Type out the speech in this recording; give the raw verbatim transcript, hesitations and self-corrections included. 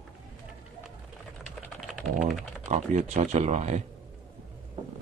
और काफ़ी अच्छा चल रहा है।